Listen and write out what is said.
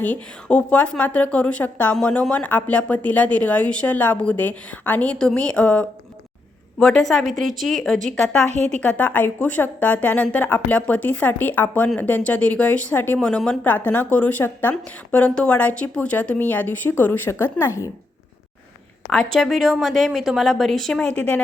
उपवास मात्र करू शकता. मनोमन आपल्या पतीला दीर्घायुष्य लाभू दे आणि तुम्ही वटसावित्रीची जी कथा आहे ती कथा ऐकू शकता. त्यानंतर आपल्या पतीसाठी आपण त्यांच्या दीर्घायुष्यासाठी मनोमन प्रार्थना करू शकता, परंतु वडाची पूजा तुम्ही या दिवशी करू शकत नाही. आजच्या व्हिडिओमध्ये मी तुम्हाला बरीचशी माहिती देण्याचा